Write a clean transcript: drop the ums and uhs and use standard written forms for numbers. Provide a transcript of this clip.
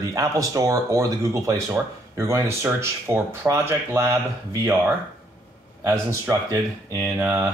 The Apple Store or the Google Play Store. You're going to search for ProjectLab VR as instructed in